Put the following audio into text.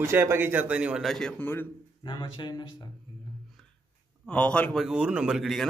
مچۍ پکې چېرته نه ولا شیخ مې ولید. نه، مچۍ نشته. او خلک پکې اورونه بل کړي که نه.